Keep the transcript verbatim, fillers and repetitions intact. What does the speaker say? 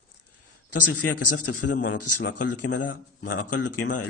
تصل فيها كثافة الفيض المغناطيسي لأقل قيمة لها، مع أقل قيمة.